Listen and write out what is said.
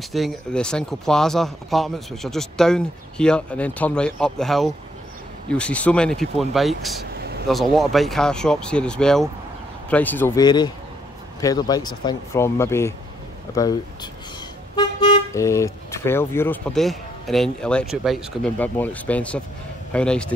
Staying at the Cinco Plaza apartments, which are just down here and then turn right up the hill. You'll see so many people on bikes. There's a lot of bike hire shops here as well. Prices will vary. Pedal bikes, I think, from maybe about 12 euros per day, and then electric bikes can be a bit more expensive. How nice to